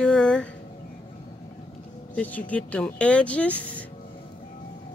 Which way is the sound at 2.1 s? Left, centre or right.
Centre.